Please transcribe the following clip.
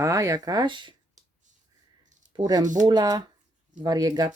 Jakaś. Purembula, variegata.